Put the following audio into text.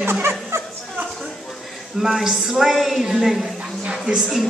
My slave name is